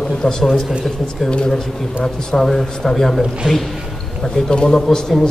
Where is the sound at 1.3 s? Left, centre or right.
Centre.